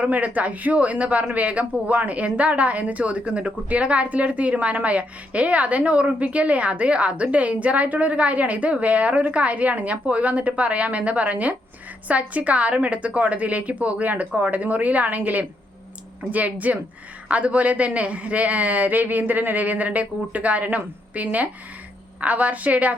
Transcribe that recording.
എടുത്ത് അയ്യോ എന്ന് പറഞ്ഞ് വേഗം പോവാണ്. എന്താടാ എന്ന് ചോദിക്കുന്നുണ്ട്. കുട്ടികളുടെ കാര്യത്തിലൊരു തീരുമാനമായ. ഏയ് അതെന്നെ ഓർമ്മിപ്പിക്കല്ലേ, അത് ഡേഞ്ചർ ആയിട്ടുള്ളൊരു കാര്യമാണ്, ഇത് വേറൊരു കാര്യമാണ്, ഞാൻ പോയി വന്നിട്ട് പറയാമെന്ന് പറഞ്ഞ് സച്ചി കാറും എടുത്ത് കോടതിയിലേക്ക് പോവുകയാണ്. കോടതി മുറിയിലാണെങ്കിൽ ജഡ്ജും അതുപോലെ തന്നെ രവീന്ദ്രന്റെ കൂട്ടുകാരനും പിന്നെ വർഷയുടെ